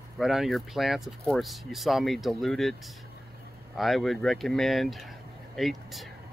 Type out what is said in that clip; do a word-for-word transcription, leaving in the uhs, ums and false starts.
Right onto your plants. Of course, you saw me dilute it. I would recommend eight.